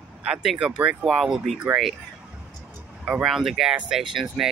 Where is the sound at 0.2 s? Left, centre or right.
Centre.